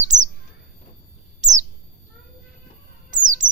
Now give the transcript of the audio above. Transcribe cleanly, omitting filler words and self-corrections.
(no speech)